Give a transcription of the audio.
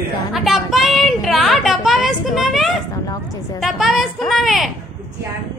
ఆ డబ్బా ఏంట్రా? డబ్బా వేసుకున్నావే, లాక్ చేసేస్తాం. డబ్బా వేసుకున్నావే.